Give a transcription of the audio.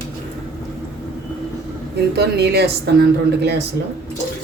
ఇంతో నీళ్ళు వేస్తున్నాను 2 గ్లాసులు.